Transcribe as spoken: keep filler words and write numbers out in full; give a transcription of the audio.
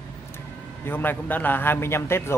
Thì hôm nay cũng đã là hai mươi lăm Tết rồi.